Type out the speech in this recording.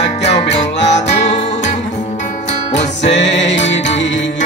Aqui ao meu lado, você iria.